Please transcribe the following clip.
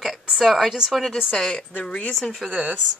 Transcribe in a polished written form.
Okay, so I just wanted to say the reason for this.